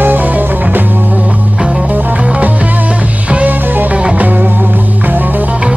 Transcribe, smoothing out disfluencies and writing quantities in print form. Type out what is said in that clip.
(no speech)